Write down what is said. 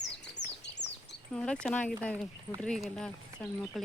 ನೋಡೋಕೆ ಚೆನ್ನಾಗಿದ್ದಾವೆ ಹುಡ್ರಿಗೆಲ್ಲ, ಸಣ್ಣ ಮಕ್ಕಳಿಗೆ.